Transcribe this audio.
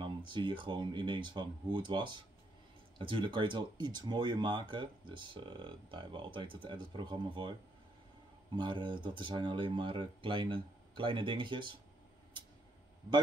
Dan zie je gewoon ineens van hoe het was. Natuurlijk kan je het wel iets mooier maken, dus daar hebben we altijd het editprogramma voor. Maar dat zijn alleen maar kleine, kleine dingetjes.